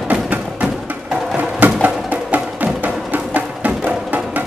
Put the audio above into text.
(no speech)